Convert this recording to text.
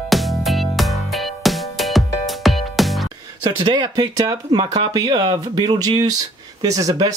So today I picked up my copy of Beetlejuice. This is a best